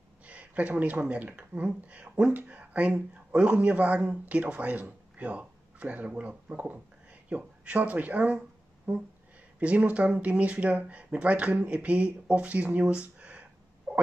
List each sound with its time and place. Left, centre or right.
0.2 s speech: right
9.6 s speech: right